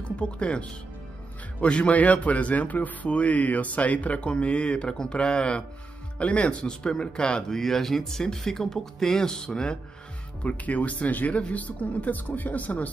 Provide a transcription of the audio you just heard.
Um pouco tenso. Hoje de manhã, por exemplo, eu saí para comer, para comprar alimentos no supermercado e a gente sempre fica um pouco tenso, né? Porque o estrangeiro é visto com muita desconfiança.